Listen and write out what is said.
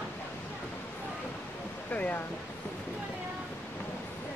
对呀。